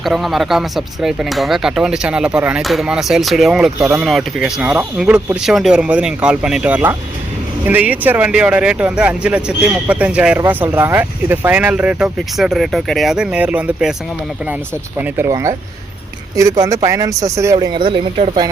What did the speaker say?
இருக்கிறவங்க மறக்காமல் சப்ஸ்கிரைப் பண்ணிக்கோங்க. கட்டவண்டி சேனலில் போகிற அனைத்து விதமான சேல்ஸ் வீடியோ உங்களுக்கு தொடர்ந்து நோட்டிஃபிகேஷன் வரும். உங்களுக்கு பிடிச்ச வண்டி வரும்போது நீங்கள் கால் பண்ணிட்டு வரலாம். இந்த ஈச்சர் வண்டியோட ரேட்டு வந்து 5,35,000 ரூபாய் சொல்கிறாங்க. இது ஃபைனல் ரேட்டோ ஃபிக்ஸட் ரேட்டோ கிடையாது. நேரில் வந்து பேசுங்க, முன்ன பின்ன அனுசரித்து பண்ணி தருவாங்க. இதுக்கு வந்து ஃபைனான்ஸ் வசதி அப்படிங்கிறது லிமிட்டட்.